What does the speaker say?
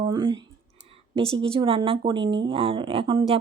বেশি কিছু রান্না করিনি। আর এখন যা।